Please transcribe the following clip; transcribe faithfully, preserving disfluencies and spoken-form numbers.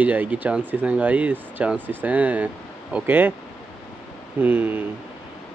जाएगी, चांसेस हैं guys, chances हैं। ओके हम्म।